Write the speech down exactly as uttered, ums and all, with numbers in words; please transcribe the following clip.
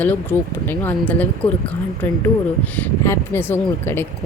அளவுக்கு க்ரோ பண்ணுறீங்களோ அந்த அளவுக்கு ஒரு கான்ஃபிடென்ட்டும் ஒரு ஹாப்பினஸும் உங்களுக்கு கிடைக்கும்.